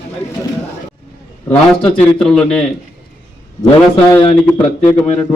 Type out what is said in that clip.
రాష్ట్ర చరిత్రలోనే వ్యవసాయానికి ప్రత్యేకమైనటువంటి.